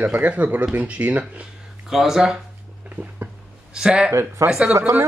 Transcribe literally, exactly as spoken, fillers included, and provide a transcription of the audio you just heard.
Perché è stato prodotto in Cina? Cosa? Se Per- fa- è stato prodotto.